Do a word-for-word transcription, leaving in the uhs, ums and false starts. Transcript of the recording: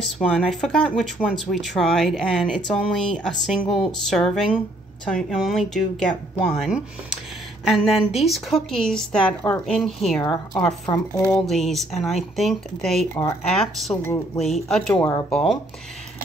This one, I forgot which ones we tried, and it's only a single serving, so you only do get one. And then these cookies that are in here are from Aldi's, and I think they are absolutely adorable.